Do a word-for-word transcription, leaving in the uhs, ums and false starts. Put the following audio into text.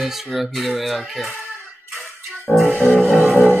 Screw up either way, I don't care.